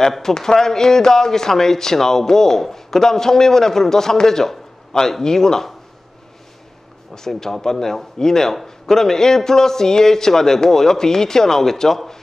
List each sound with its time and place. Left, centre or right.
0.2 s speech: centre
7.2 s speech: centre